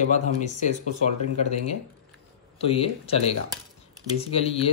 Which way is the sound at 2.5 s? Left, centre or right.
Centre.